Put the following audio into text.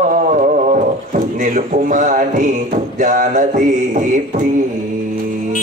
నిలుపుమాని Gnanadeepthi.